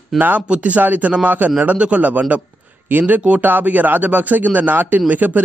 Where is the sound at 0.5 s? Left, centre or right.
Right.